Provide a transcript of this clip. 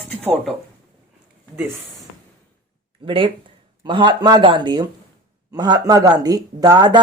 Photo this. ഇവിടെ മഹാത്മാഗാന്ധിയും മഹാത്മാഗാന്ധി ദാദാ.